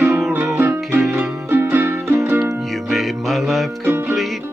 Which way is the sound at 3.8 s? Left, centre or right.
Right.